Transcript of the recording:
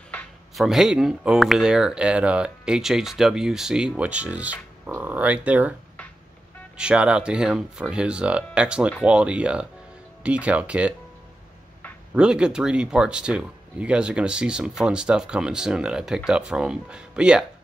From Hayden over there at HHWC, which is right there. Shout out to him for his excellent quality decal kit. Really good 3D parts too. You guys are going to see some fun stuff coming soon that I picked up from him. But yeah,